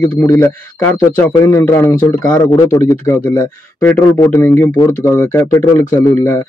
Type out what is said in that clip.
முடியல. கார் துவச்சா ஃபைன்ன்றானுங்கன்னு சொல்லிட்டு காரை கூட துடைக்கிறதுக்காவது இல்லை. பெட்ரோல் போட்டு எங்கேயும் போகிறதுக்காக பெட்ரோலுக்கு செலவு இல்லை.